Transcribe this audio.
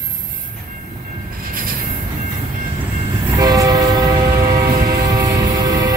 (no speech)